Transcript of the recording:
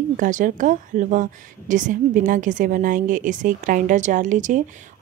गाजर का हलवा, जिसे हम बिना घिसे बनाएंगे। इसे ग्राइंडर जार लीजिए।